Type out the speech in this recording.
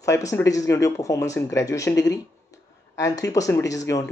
5% weightage is given to your performance in graduation degree, and 3% weightage is given to